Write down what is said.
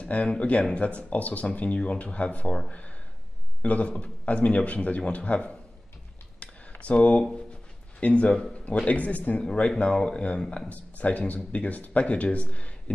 And again, that's also something you want to have for a lot of as many options as you want to have. So in the what exists right now, I'm citing the biggest packages.